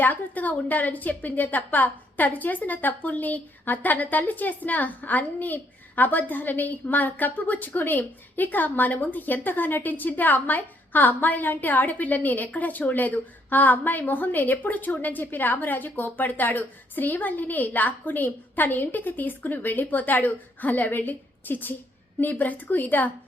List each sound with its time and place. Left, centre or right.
0.0 s a woman's voice: left